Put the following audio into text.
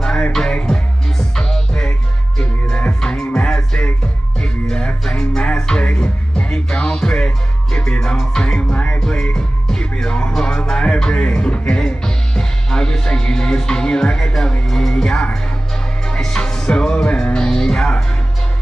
Like brick, you so thick. Give you that flame ass dick. Give you that flame ass dick. Ain't gon' quit. Keep it on flame like brick. Keep it on hard like brick. Hey, I be singing this me like a deli, yeah. And she's so bad, yeah.